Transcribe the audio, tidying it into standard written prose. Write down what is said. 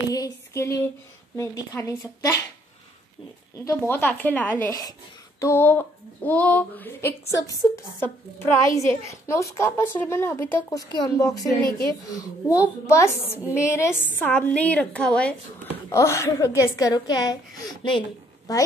ये इसके लिए मैं दिखा नहीं सकता, तो बहुत आंखें लाल है। तो वो एक सबसे सरप्राइज है। मैं उसका बस मैंने अभी तक उसकी अनबॉक्सिंग नहीं की, वो बस मेरे सामने ही रखा हुआ है। और गेस करो क्या है? नहीं नहीं।